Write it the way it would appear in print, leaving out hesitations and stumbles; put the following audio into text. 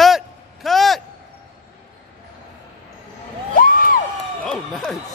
Cut! Cut! Oh, nice.